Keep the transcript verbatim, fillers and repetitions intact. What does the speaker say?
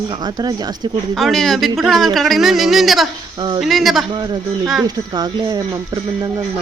ಆ ಥರ ಜಾಸ್ತಿ ಕುಡ್ದಿದ್ರೆ ಅವ್ಳು ಬಿಟ್ಬಿಟ್ಟು ಆಮೇಲೆ ಕೆಳಗಡೆ ಇನ್ನೂ ಇನ್ನೂ ಹಿಂದೆ ಬಾ, ಇನ್ನೂ ಹಿಂದೆ ಬಾ. ಬರೋದು ನಿದ್ದೆ ಇಷ್ಟೊತ್ತಿಗಾಗಲೇ ಮಂಪ್ರ ಬಂದಂಗೆ.